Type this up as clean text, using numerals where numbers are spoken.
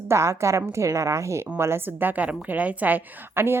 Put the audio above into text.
सुद्धा कॅरम खेळणार आहे, मला सुद्धा कॅरम खेळायचा आहे. आणि.